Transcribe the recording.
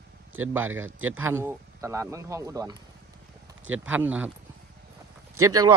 7 บาทกับ7,000 อยู่ตลาดเมืองทองอุดร 7,000นะครับ เก็บจากรอบ